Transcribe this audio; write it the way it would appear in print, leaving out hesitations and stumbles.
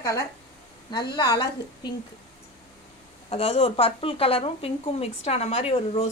Colour, நல்ல அழகு pink, அதாவது ஒரு பர்பிள் கலரும் பிங்க்கும் மிக்ஸ்டான மாதிரி ஒரு ரோஸ்.